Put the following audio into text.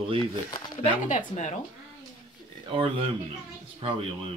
Believe that The back of that's metal. Or aluminum. It's probably aluminum.